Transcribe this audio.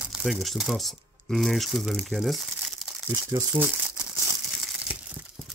Taigi, štai toks neaiškus dalykėlis. Iš tiesų.